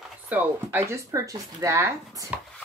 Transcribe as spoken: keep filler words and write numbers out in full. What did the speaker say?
So I just purchased that.